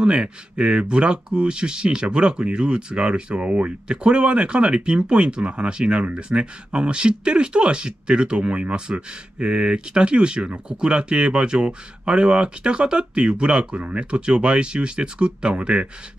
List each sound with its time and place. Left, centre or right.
0.0 s speech: right